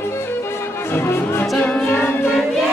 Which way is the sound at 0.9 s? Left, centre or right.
Left.